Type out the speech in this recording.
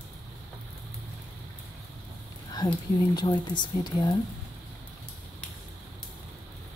I hope you enjoyed this video.